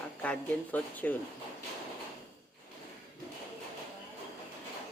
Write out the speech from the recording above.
อากาศเย็นสดชื่น